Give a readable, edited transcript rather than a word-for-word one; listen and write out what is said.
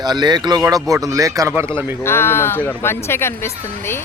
ఆ లేక్ లో కూడా బోట్ ఉంది. లేక్ కనపడతలే మీకు, ఓన్లీ మంచిగా కనపడుతుంది. మంచిగా కనిపిస్తుంది.